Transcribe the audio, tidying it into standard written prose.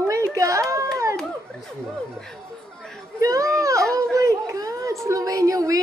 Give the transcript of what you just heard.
My God! Yeah, oh my God! Slovenia win.